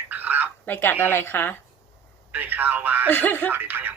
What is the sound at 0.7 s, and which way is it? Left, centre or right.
Speech, left.